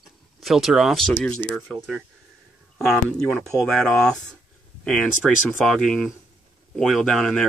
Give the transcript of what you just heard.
filter off. So here's the air filter. You want to pull that off and spray some fogging oil down in there.